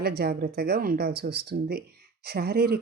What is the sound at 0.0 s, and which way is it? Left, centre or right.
Speech, right.